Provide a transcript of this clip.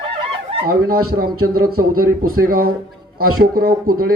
Avinash Ramchandra Chaudhari Pusegaon, Ashokrao Kudale.